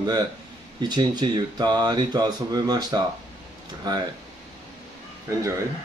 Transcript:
で、一日ゆったりと遊べました。はい。Enjoy.